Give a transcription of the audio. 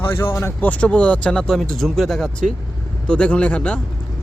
হয়তো অনেক স্পষ্ট বোঝা যাচ্ছে না, তো আমি একটু জুম করে দেখাচ্ছি। তো দেখুন লেখাটা।